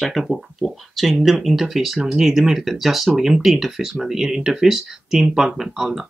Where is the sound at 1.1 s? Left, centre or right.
Centre.